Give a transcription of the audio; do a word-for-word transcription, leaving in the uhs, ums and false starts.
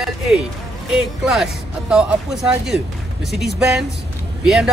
L A, A-Class atau apa sahaja, Mercedes-Benz, B M W.